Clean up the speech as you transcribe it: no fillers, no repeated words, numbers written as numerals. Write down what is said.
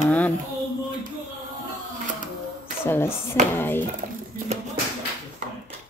Selesai.